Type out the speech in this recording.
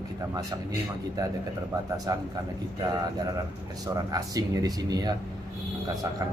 Kita masak ini memang kita ada keterbatasan karena kita adalah restoran asing ya di sini ya. Katakan.